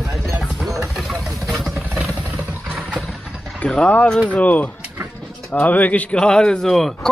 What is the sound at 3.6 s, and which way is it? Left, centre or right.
Pulleys, centre.